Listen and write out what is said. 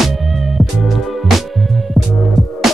(no speech)